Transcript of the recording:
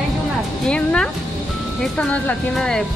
Hay una tienda. Esta no es la tienda de